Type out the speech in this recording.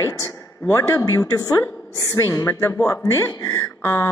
What a beautiful swing, मतलब वो अपने